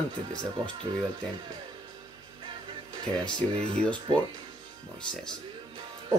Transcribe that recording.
Antes de ser construido el templo, que habían sido dirigidos por Moisés.